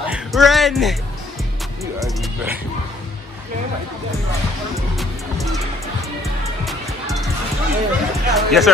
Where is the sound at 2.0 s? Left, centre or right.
Centre.